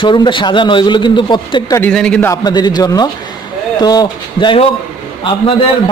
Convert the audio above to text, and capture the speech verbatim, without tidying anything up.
শোরুমটা সাজানো, এগুলো কিন্তু প্রত্যেকটা ডিজাইনই কিন্তু আপনাদেরই জন্য। তো যাই হোক, আপনাদের।